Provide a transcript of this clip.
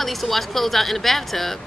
Used to wash clothes out in the bathtub.